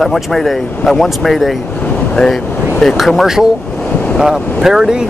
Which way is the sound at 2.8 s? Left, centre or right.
Centre.